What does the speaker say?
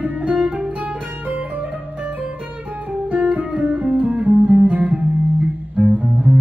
(no speech)